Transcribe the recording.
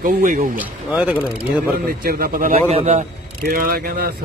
کہو گا ہی کہو گا۔ آہ ایہہ تاں گل ہیگی، ایہدا فرق نیچر دا پتہ لگ جاندا۔ فیر والا کہندا۔